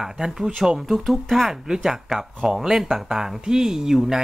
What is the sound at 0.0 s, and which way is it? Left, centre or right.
Speech, centre.